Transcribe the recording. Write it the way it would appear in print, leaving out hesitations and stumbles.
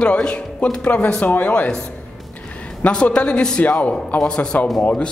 Android quanto para a versão iOS. Na sua tela inicial, ao acessar o Mobius,